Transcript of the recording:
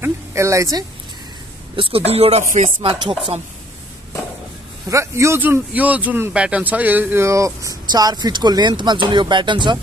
यसलाई चाहिँ यसको दुईवटा फेसमा ठोक्छौँ। र यो जुन ब्याटन छ, यो 4 फिटको लेन्थमा जुन यो ब्याटन छ।